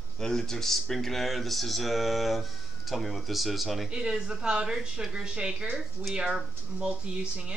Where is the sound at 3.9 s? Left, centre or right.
Centre.